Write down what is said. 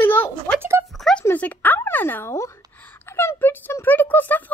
What you got for Christmas? Like, I want to know. I got some pretty cool stuff.